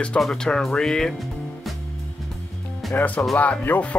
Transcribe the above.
It start to turn red. That's a lot. Your